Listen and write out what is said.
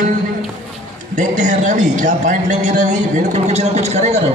देखते हैं रवि क्या पॉइंट लेंगे। रवि बिल्कुल कुछ ना कुछ करेगा रवि।